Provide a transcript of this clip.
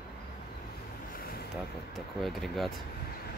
Так вот, такой агрегат.